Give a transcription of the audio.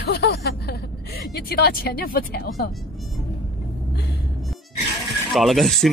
我了，一提到钱就不睬我。找了个新。